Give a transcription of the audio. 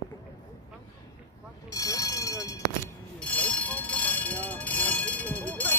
Frankfurt und Köln, wo dann die Gleisraum. Ja.